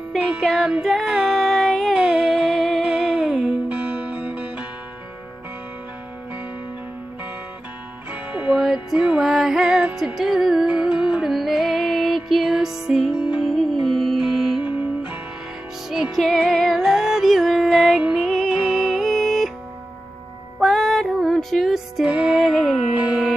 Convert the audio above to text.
Think I'm dying. What do I have to do to make you see? She can't love you like me. Why don't you stay?